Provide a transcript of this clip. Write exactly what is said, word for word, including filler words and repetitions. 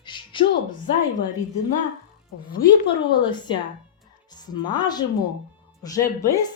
Щоб зайва рідина випарувалася, смажимо вже без.